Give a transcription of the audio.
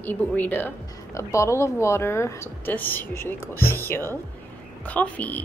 Ebook reader, a bottle of water, so this usually goes here, coffee.